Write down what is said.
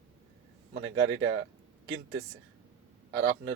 মানে গাড়িটা কিনতেছে। আর আপনার।